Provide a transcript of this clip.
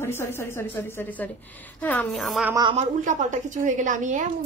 Sorry sorry sorry sorry sorry sorry sorry. হ্যাঁ, আমি আমার উল্টা পাল্টা কিছু হয়ে গেলে আমি এমন।